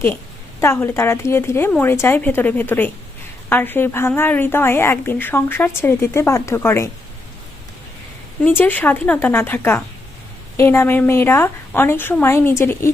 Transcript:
তাহলে তারা ধীরে ধীরে মরে যায় ভেতরে ভেতরে, আর সেই ভাঙা হৃদয়ে একদিন সংসার ছেড়ে দিতে বাধ্য করে। নিজের স্বাধীনতা না থাকা। এ নামের মেয়েরা অনেক সময় নিজের।